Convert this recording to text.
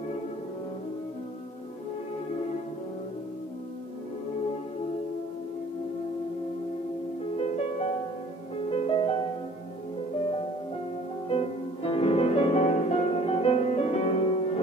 (no speech)